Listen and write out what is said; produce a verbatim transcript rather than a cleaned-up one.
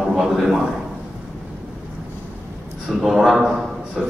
Atât de mare. Sunt onorat să